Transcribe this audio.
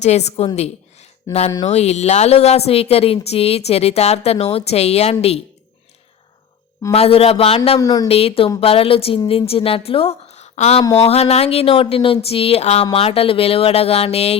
చేసుకుంది. నన్ను ఇల్లాలుగా స్వీకరించి చరితార్థను చెయ్యండి. మధుర భాండం నుండి తుంపరలు చిందించినట్లు ఆ మోహనాంగి నోటి నుంచి ఆ మాటలు వెలువడగానే.